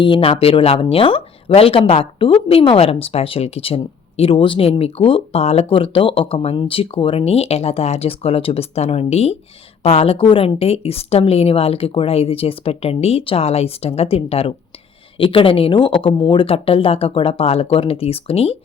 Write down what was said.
నా పేరు Lavanya. Welcome back to Bhimavaram special kitchen. ఈరోజు నేను మీకు పాలకూరతో ఒక మంచి కూరని ఎలా తయారు చేసుకోవాలో చూపిస్తాను అండి. పాలకూర అంటే ఇష్టం లేని వాళ్ళకి కూడా ఇది చేసి పెట్టండి, చాలా ఇష్టంగా తింటారు. ఇక్కడ నేను ఒక 3 కట్టల దాకా కూడా పాలకూరని తీసుకుని